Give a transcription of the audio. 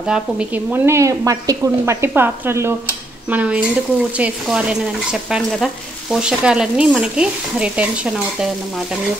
దాదాపు మీకు మొన్నే మట్టి పాత్రల్లో మనం ఎందుకు చేసుకోవాలి అనేదాన్ని చెప్పాను కదా, పోషకాలన్నీ మనకి రిటెన్షన్ అవుతాయి అన్నమాట.